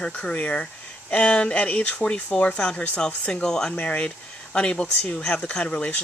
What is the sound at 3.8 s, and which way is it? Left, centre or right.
Speech, left.